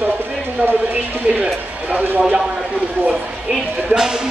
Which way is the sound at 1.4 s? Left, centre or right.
Right.